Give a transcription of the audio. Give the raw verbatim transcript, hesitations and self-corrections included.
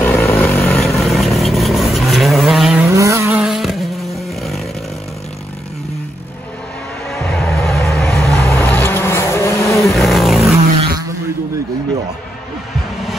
Ça me les donner, quoi, il meurt.